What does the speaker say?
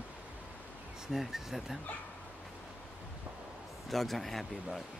Snacks, is that them? Dogs aren't happy about it.